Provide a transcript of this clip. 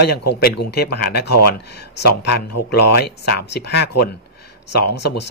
ยังคงเป็นกรุงเทพมหานคร 2,635 คน 2 สมุทร